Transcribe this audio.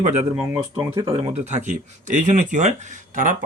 বা যাদের মঙ্গল স্ট্রং থাকে তাদের মধ্যে থাকে। এই জন্য কী হয়, তারা।